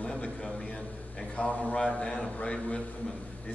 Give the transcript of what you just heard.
Linda come in and calmed them right down and prayed with them. And he